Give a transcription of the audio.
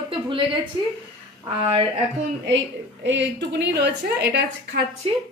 করতে ভুলে গেছি, আর এখন এইটুকুনি রয়েছে, এটা খাচ্ছি।